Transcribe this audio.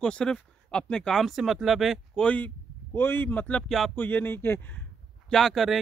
को सिर्फ अपने काम से मतलब है, कोई मतलब कि आपको ये नहीं कि क्या कर रहे हैं।